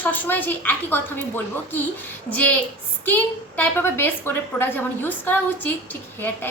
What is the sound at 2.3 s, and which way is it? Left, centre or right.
A woman's voice, centre.